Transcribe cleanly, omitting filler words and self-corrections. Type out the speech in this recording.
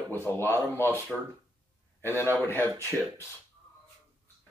With a lot of mustard, and then I would have chips.